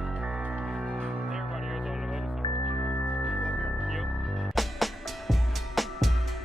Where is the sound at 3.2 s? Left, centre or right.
Centre.